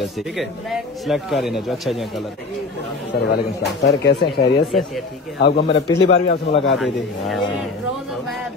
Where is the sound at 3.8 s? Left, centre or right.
Left.